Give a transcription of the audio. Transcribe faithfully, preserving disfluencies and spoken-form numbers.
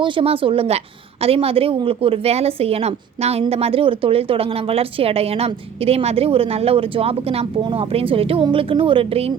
சந்தோஷமாக சொல்லுங்கள். அதே மாதிரி உங்களுக்கு ஒரு வேலை செய்யணும், நான் இந்த மாதிரி ஒரு தொழில் தொடங்கணும், வளர்ச்சி அடையணும், இதே மாதிரி ஒரு நல்ல ஒரு ஜாபுக்கு நான் போகணும் அப்படின்னு சொல்லிட்டு உங்களுக்குன்னு ஒரு ட்ரீம்.